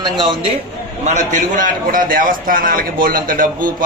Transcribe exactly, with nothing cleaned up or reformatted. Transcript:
ఆనందంగా ఉంది. మన తెలుగునాట కూడా దేవస్థానాలకి బోల్డంత డబ్బు.